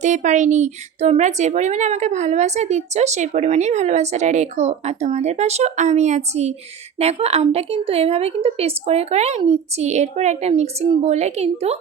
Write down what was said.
পারিনি। তোমরা যে পরিমাণে আমাকে ভালোবাসা দিচ্ছ সেই পরিমাণেই ভালোবাসাটা রেখো, আর তোমাদের পাশেও আমি আছি। দেখো আমটা কিন্তু এভাবে কিন্তু পিস করে করে নিচ্ছি। এরপর একটা মিক্সিং বলে কিন্তু।